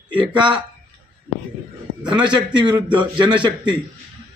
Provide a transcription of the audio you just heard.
एका धनशक्ती विरुद्ध जनशक्ती.